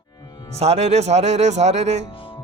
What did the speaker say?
সারে রে সারে রে সারে রে।